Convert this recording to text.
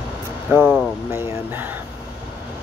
Oh, man.